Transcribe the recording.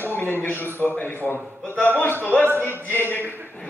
У меня не шестой iPhone? Потому что у вас нет денег.